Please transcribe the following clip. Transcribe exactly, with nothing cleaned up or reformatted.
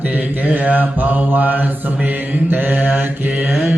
ติเกภวัสมิงเตเข